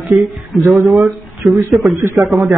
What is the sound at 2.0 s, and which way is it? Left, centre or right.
Speech, right.